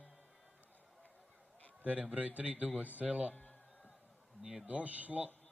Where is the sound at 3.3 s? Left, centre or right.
Left.